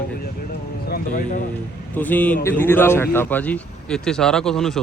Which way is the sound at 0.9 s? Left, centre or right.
Left.